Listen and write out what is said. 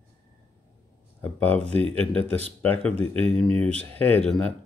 Above the and at the back of the emu's head, and that